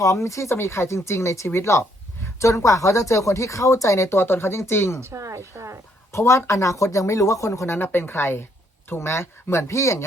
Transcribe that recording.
ร้อมที่จะมีใครจริง ๆ ในชีวิตหรอก จนกว่าเขาจะเจอคนที่เข้าใจในตัวตนเขาจริง ใช่ใช่ ๆ เพราะว่าอนาคตยังไม่รู้ว่าคนคนนั้นน่ะเป็นใคร ถูกไหมเหมือนพี่อย่างเงี้ย